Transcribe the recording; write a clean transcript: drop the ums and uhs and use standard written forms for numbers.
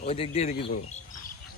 ওই দিক দিয়ে এদিকে দেবো।